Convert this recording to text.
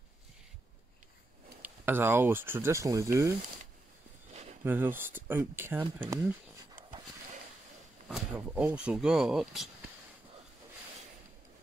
As I always traditionally do when just out camping, I have also got